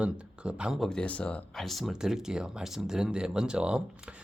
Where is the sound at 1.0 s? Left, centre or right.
Left.